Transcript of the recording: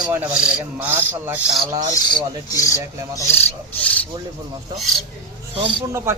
ময়না পাখি দেখেন, মাশাআল্লাহ, কালার কোয়ালিটি দেখলে মাথা ফুললি ফুল নষ্ট। সম্পূর্ণ।